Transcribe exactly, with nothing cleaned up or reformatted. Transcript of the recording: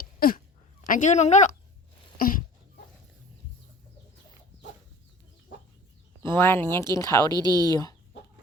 อื้ออันยืนลงด้วยลูก เมื่อวานนี้ยังกินข้าวดีๆอยู่